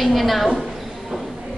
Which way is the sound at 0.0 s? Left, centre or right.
Centre.